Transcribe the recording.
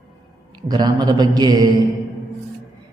ಗ್ರಾಮದ ಬಗ್ಗೆ.